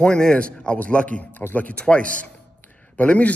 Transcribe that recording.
Point is, I was lucky. I was lucky twice. But let me just